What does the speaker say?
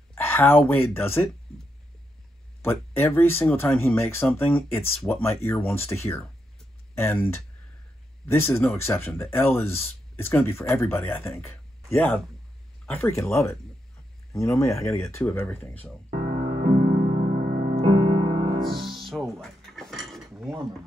How Wade does it, but every single time he makes something, it's what my ear wants to hear. And this is no exception. The L is, it's going to be for everybody, I think. Yeah, I freaking love it. And you know me, I got to get two of everything, so. It's so like warm.